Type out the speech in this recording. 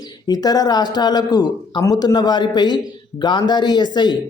ఇతర రాష్ట్రాలకు అమ్ముతున్న వారిపై గాంధారి ఎస్ఐ.